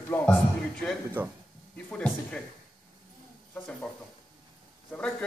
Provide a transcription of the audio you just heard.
Plan spirituel, il faut des secrets. Ça, c'est important. C'est vrai que